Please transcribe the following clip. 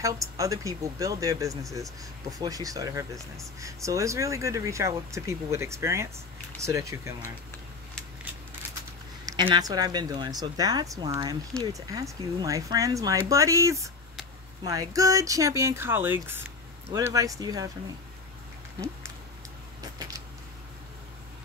Helped other people build their businesses before she started her business. So it's really good to reach out to people with experience so that you can learn. And that's what I've been doing. So that's why I'm here to ask you, my friends, my buddies, my good champion colleagues, what advice do you have for me?